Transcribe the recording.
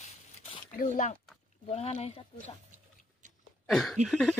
Aduh, lang. Borngan ai satu sa.